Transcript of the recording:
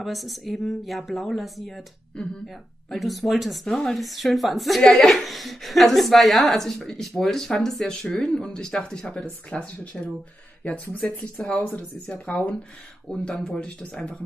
Aber es ist eben, ja, blau lasiert. Ja, weil du es wolltest, ne? Weil du es schön fandst. Ja. Also es war ja, also ich wollte, ich fand es sehr schön und ich dachte, ich habe ja das klassische Cello ja zusätzlich zu Hause, das ist ja braun und dann wollte ich das einfach